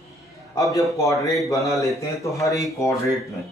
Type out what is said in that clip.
अब जब क्वाड्रेट बना लेते हैं तो हर एक क्वाड्रेट में।